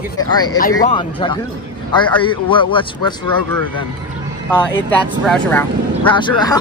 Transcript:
All right, Iron Dragoon. Are you what's Rogarou then? That's Rougarou. Rougarou.